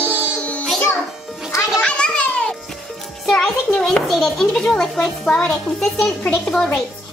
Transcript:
I love it! Sir Isaac Newton stated individual liquids flow at a consistent, predictable rate.